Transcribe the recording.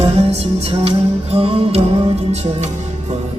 เส้นทางของเราต้องเจอความ